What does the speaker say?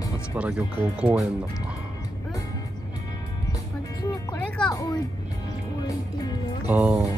松原漁港公園の。こっちにこれが置いてるの。ああ。